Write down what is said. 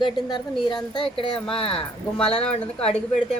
కట్టిన తర్వాత నీరంతా ఇక్కడే మా గుమ్మాలోనే ఉంటుంది. అడుగు పెడితే.